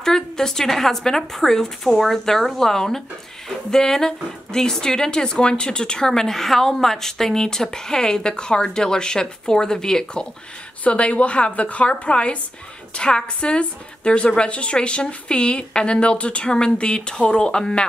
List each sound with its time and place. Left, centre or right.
0.0 s a woman's voice: centre
10.8 s a woman's voice: left